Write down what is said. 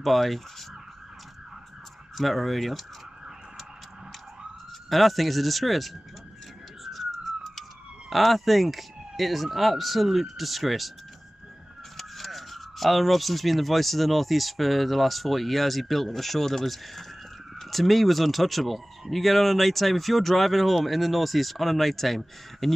By Metro Radio. And I think it's a disgrace. I think it is an absolute disgrace. Alan Robson's been the voice of the Northeast for the last 40 years. He built up a show that was, to me, was untouchable. You get on a night time, if you're driving home in the Northeast on a night time and